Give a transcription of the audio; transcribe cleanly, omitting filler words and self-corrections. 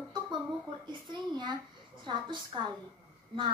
Untuk memukul istrinya 100 kali. Nah,